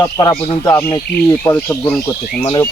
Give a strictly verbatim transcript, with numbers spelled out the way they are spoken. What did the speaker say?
করা পর্যন্ত আপনি কি পদক্ষেপ গ্রহণ করতেছেন, মানে?